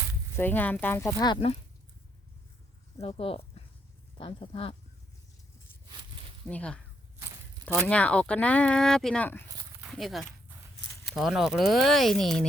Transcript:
สวยงามตามสภาพเนาะ แล้วก็ตามสภาพ นี่ค่ะ ถอนหญ้าออกกันนะพี่น้อง นี่ค่ะ ถอนออกเลยนี่